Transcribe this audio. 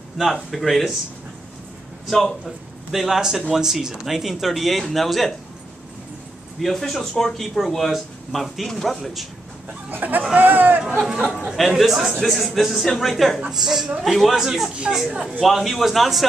Not the greatest. So they lasted one season, 1938, and that was it. The official scorekeeper was Martin Rutledge. And this is him right there. He wasn't, while he was not